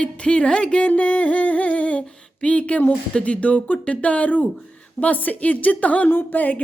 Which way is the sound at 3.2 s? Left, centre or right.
Left.